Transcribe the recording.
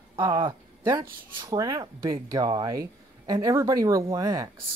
That's trap, big guy. And everybody relax.